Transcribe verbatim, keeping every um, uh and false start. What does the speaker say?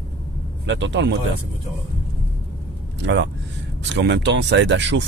Là, t'entends le moteur. Ouais, c'est le moteur là. Voilà. Parce qu'en même temps, ça aide à chauffer.